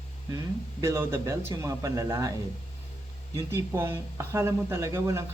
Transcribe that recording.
Below the belt yung mga panlalait. Yung tipong akala mo talaga walang